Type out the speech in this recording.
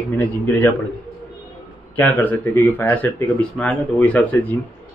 एक महीने जिम की रजा पड़ गई, क्या कर सकते हैं, क्योंकि फायर सेफ्टी का बीच में आ गया तो वो हिसाब से जिम।